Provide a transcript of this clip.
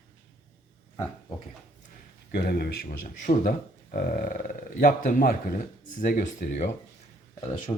Ha, okey. Görememişim hocam. Şurada yaptığım marker'ı size gösteriyor. Ya da şurada.